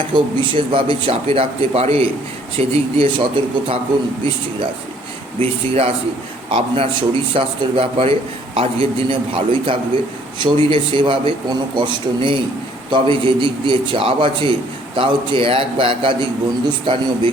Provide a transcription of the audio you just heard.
বিশেষভাবে চাপে রাখতে পারে, সেদিক দিয়ে সতর্ক থাকুন। বৃশ্চিক রাশি। বৃশ্চিক রাশি, আপনার শরীর স্বাস্থ্যের ব্যাপারে আজকের দিনে ভালোই থাকবে। শরীরে সেভাবে কোনো কষ্ট নেই। তবে যেদিক দিয়ে চাপ আছে তা হচ্ছে এক বা একাধিক বন্ধুস্থানীয়।